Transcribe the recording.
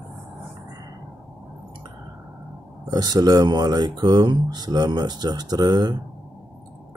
Assalamualaikum, selamat sejahtera.